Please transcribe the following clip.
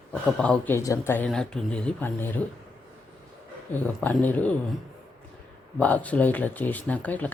ఒక పావు కేజీ అంత అయినట్టుంది ఇది పన్నీరు. ఇక పన్నీరు బాక్స్లో ఇట్లా చేసినాక ఇట్లా.